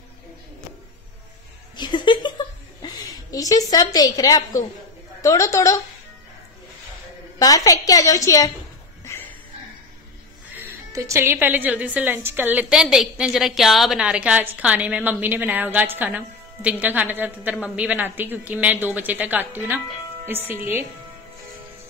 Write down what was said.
Issue सब देख रहे हैं आपको। तोड़ो तोड़ो, बाहर फेंक के आ जाओ चेयर। तो चलिए पहले जल्दी से लंच कर लेते हैं, देखते हैं जरा क्या बना रखा है आज खाने में। मम्मी ने बनाया होगा आज खाना, दिन का खाना ज्यादातर मम्मी बनाती क्योंकि मैं 2 बजे तक आती हूँ ना, इसीलिए।